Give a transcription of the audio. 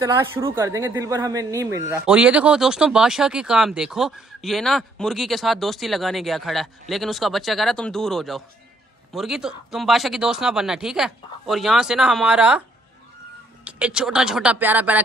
तलाश शुरू कर देंगे, दिलबर हमें नहीं मिल रहा। और ये देखो दोस्तों बादशाह के काम देखो, ये ना मुर्गी के साथ दोस्ती लगाने गया खड़ा है, लेकिन उसका बच्चा कह रहा है तुम दूर हो जाओ मुर्गी, तो तुम बादशाह की दोस्त ना बनना, ठीक है। और यहाँ से ना हमारा छोटा छोटा प्यारा प्यारा।